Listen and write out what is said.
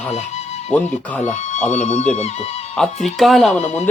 ಒಂದು ಕಾಲ ಅವನ ಮುಂದೆ ಬಂತು. ಆ ತ್ರಿಕಾಲ ಅವನ ಮುಂದೆ.